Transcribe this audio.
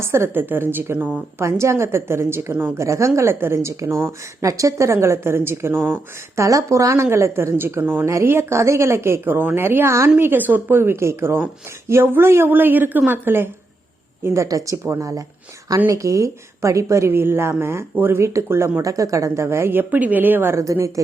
சாஸ்திரத்தை தெரிஞ்சுக்கணும், பஞ்சாங்கத்தை தெரிஞ்சுக்கணும், கிரகங்களை தெரிஞ்சுக்கணும், நட்சத்திரங்களை தெரிஞ்சுக்கணும், தல புராணங்களை தெரிஞ்சுக்கணும். நிறைய கதைகளை கேட்குறோம், நிறைய ஆன்மீக சொற்பொழிவு கேட்குறோம். எவ்வளோ எவ்வளோ இருக்குது மக்களே. இந்த டச்சு போனால அன்னைக்கு படிப்பறிவு இல்லாமல் ஒரு வீட்டுக்குள்ளே முடக்க கடந்தவ எப்படி வெளியே வர்றதுன்னு.